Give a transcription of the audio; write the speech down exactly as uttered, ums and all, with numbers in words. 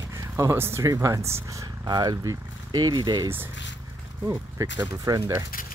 Almost three months. Uh, it'll be eighty days. Ooh, picked up a friend there.